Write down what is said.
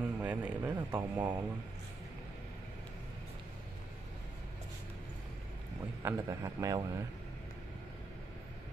Mà em này rất là tò mò luôn. Ôi, ăn được cả hạt mèo hả?